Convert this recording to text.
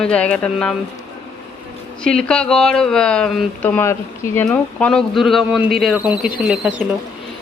জায়গাটার নাম চিল্কাগড়, তোমার কি যেন কনক দুর্গা মন্দির, এরকম কিছু লেখা ছিল।